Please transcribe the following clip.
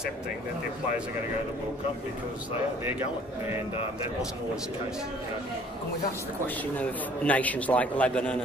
Accepting that their players are going to go to the World Cup because they're going, and that wasn't always the case. And we've asked the question of nations like Lebanon.